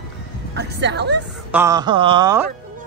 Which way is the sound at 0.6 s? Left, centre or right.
Right.